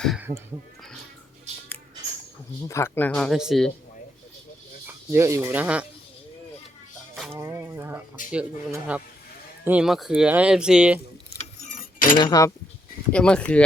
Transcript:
ผักนะครับ FC เยอะอยู่นะฮะ อ๋อนะฮะผักเยอะอยู่นะครับ นี่มะเขือนะ FC นี่นะครับเยอะมะเขือ